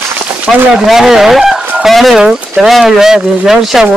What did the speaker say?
ဟောဒီနားလေးကို ခေါင်းလေးကို တပည့်ရော ဒီရောတစ်ချက်ကိ